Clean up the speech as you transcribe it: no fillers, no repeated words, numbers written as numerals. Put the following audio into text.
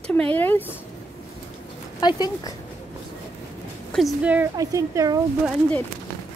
Tomatoes, I think, because I think they're all blended.